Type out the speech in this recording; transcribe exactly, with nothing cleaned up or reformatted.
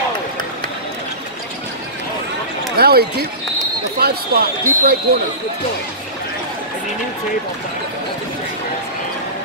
Now a deep, the five spot, deep right corner. Let's go. And you need tape on that.